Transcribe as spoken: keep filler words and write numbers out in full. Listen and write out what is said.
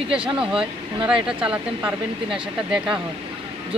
ভেরিফিকেশানও হয়, ওনারা এটা চালাতেন পারবেন কিনা সেটা দেখা হয়।